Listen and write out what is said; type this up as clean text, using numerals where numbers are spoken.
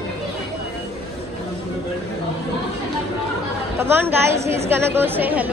Come on guys, he's gonna go say hello.